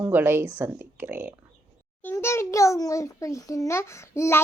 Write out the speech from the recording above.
உங்களை சந்திக்கிறேன். இந்த வீடியோ உங்களுக்கு பிடிச்சிருந்தா.